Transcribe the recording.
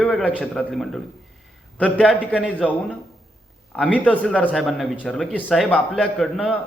वेगवेगळ्या क्षेत्रातली मंडळी. तर त्या ठिकाणी जाऊन आम्ही तहसीलदार साहेबांना विचारलं की साहेब, आपल्याकडनं